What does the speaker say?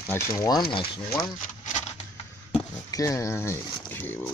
Nice and warm, nice and warm. Okay, here we